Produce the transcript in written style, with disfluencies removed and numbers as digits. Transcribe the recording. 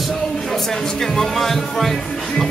You know what I'm saying? Just getting my mind right.